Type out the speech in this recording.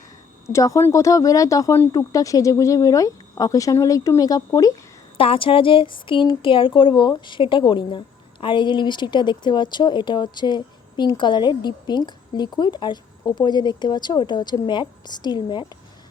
যখন কোথাও বেরোয় তখন টুকটাক সেজে গুজে বেরোই, অকেশন হলে একটু মেকআপ করি, তাছাড়া যে স্কিন কেয়ার করব সেটা করি না। আর এই যে লিপস্টিকটা দেখতে পাচ্ছ, এটা হচ্ছে পিঙ্ক কালারের, deep pink liquid. আর ওপরে যে দেখতে পাচ্ছ ওটা হচ্ছে mat, still mat.